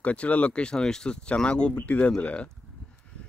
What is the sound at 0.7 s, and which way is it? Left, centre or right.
Speech, centre.